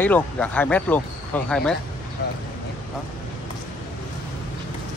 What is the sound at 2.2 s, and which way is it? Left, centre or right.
Speech, left.